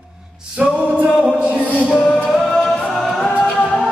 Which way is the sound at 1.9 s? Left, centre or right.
Centre.